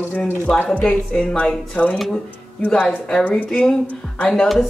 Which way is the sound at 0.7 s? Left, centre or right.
Left.